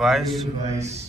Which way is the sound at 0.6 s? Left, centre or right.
Right.